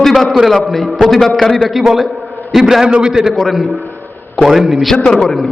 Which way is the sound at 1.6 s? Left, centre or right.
Centre.